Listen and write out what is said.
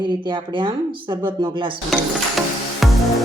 એ રીતે આપણે આમ શરબતનો ગ્લાસ ભરી લઈશું.